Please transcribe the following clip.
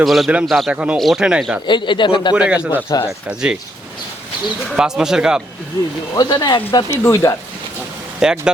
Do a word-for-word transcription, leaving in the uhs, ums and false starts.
বলে দিলাম, দাঁত এখনো ওঠে নাই, দাঁত এই- এই দেখেন দাঁতটা পড়ে গেছে দাঁত হ্যাঁ। একটা। জি, পাঁচ মাসের গাব। জি জি, ওই জন্য এক দাঁতই দুই দাঁত। এক দাঁত।